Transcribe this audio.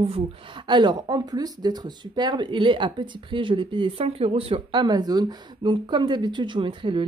Vous. Alors, en plus d'être superbe, il est à petit prix. Je l'ai payé 5 € sur Amazon. Donc, comme d'habitude, je vous mettrai le